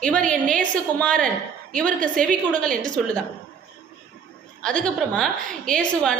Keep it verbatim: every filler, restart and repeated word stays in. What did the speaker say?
இவர் என் நேச குமாரன், இவருக்கு செவி கொடுங்கள் என்று சொல்லுதான். அதுக்கப்புறமா இயேசுவான.